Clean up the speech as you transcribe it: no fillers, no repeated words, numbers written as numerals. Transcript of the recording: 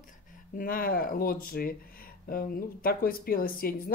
На лоджии. Ну, такой спелости я не знаю.